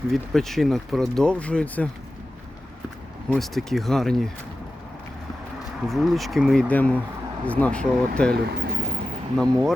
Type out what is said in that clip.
Відпочинок продовжується. Ось такі гарні вулички. Ми йдемо з нашого готелю на море.